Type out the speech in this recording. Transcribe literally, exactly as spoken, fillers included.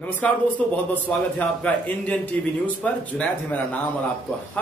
नमस्कार दोस्तों, बहुत बहुत स्वागत है आपका इंडियन टीवी न्यूज पर। जुनैद है मेरा नाम और आपको हर।